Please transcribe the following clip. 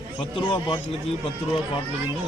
10 ரூபா பாட்டிலுக்கு 10 ரூபா பாட்டிலுக்குன்னு.